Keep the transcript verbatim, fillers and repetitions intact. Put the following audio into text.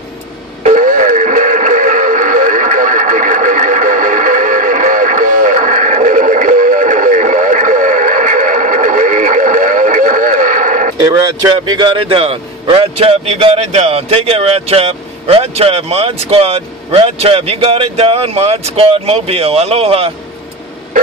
Hey, Rat Trap, you got it down. Rat Trap, you got it down. Take it, Rat Trap. Rat Trap, Mod Squad. Rat Trap, you got it down. Mod Squad Mobile. Aloha.